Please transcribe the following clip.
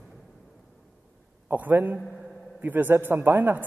Auch wenn, wie wir selbst am Weihnachts